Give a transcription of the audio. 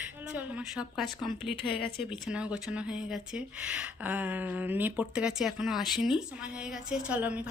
চলো, আমার সব কাজ কমপ্লিট হয়ে গেছে, বিছানাও গোছানো হয়ে গেছে। মেয়ে পড়তে গেছে, এখনও আসেনি, সময় হয়ে গেছে। চলো আমি।